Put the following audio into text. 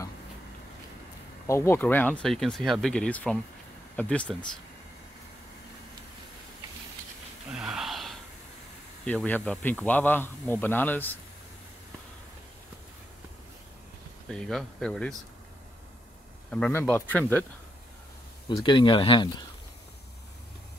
I'll walk around so you can see how big it is from a distance. Here we have the pink guava, more bananas. There you go, there it is. And remember, I've trimmed it. It was getting out of hand.